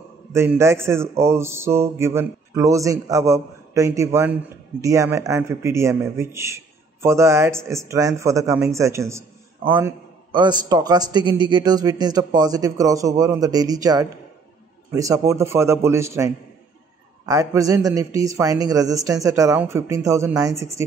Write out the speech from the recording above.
The index has also given closing above 21 DMA and 50 DMA, which further adds strength for the coming sessions. On a stochastic indicators witnessed a positive crossover on the daily chart, we support the further bullish trend. At present, the Nifty is finding resistance at around 15,965.